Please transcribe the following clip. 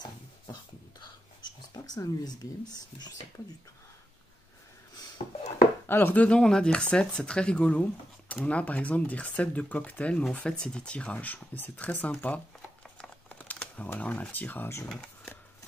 Par contre, je pense pas que c'est un US Games, mais je sais pas du tout. Alors dedans, on a des recettes, c'est très rigolo. On a par exemple des recettes de cocktails, mais en fait, c'est des tirages. Et c'est très sympa. Alors, voilà, on a le tirage.